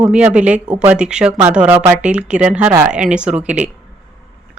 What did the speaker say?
भूमी अभिलेख उपअधीक्षक माधवराव पाटील, किरण हराळ यांनी सुरू केली.